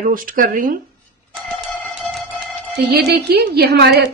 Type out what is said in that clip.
Roast कर रही हूँ। तो ये देखिए, ये हमारे